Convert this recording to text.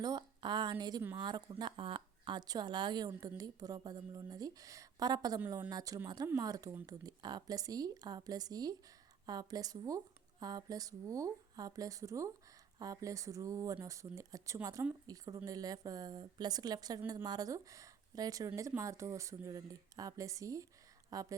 ఆ అనేది మారకుండా ఆ అచ్చు అలాగే ఉంటుంది పూర్వపదంలో ఉన్నది. పరపదంలో ఉన్న అచ్చులు మాత్రం మారుతూ ఉంటుంది. ఆ ప్లస్ ఈ, ఆ ప్లస్ ఈ, ఆ ప్లస్ ఉ, ఆ ప్లస్ ఊ, ఆ ప్లస్ రు, ఆ ప్లస్ రు అని వస్తుంది. అచ్చు మాత్రం ఇక్కడ ఉండే లెఫ్ట్ ప్లస్కి లెఫ్ట్ సైడ్ ఉండేది మారదు, రైట్ సైడ్ ఉండేది మారుతూ వస్తుంది చూడండి. ఆ ప్లస్ ఈ, ఆ ప్లస్.